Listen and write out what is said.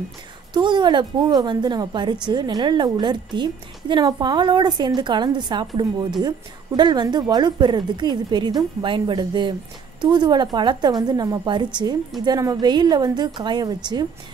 தூதுவளை பூவை வந்து நம்ம பறித்து நிழலில் உலர்த்தி இதை நம்ம பாலோடு சேர்ந்து கலந்து சாப்பிடும்போது உடல் வந்து வலுப்பெறதுக்கு இது பெரிதும் பயன்படுது. தூதுவளை பழத்தை வந்து நம்ம பறித்து இதை நம்ம வெயிலில் வந்து காய வச்சு.